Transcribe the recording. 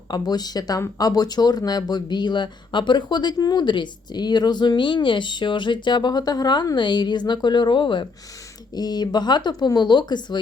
Або ще там або чорне, або біле, а приходить мудрість і розуміння, що життя багатогранне і різнокольорове, і багато помилок і своїх.